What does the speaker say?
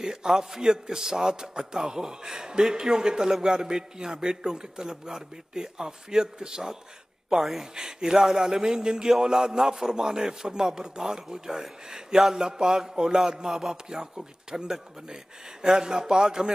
आफियत के साथ अता हो। बेटियों के तलबगार बेटियां, बेटों के तलबगार बेटे आफियत के साथ पाएं। इलाहुल आलमीन जिनकी औलाद ना फरमाने फरमा बरदार हो जाए। या अल्लाह पाक औलाद माँ बाप की आंखों की ठंडक बने। ऐ अल्लाह पाक हमें।